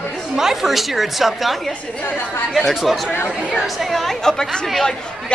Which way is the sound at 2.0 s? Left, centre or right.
Left.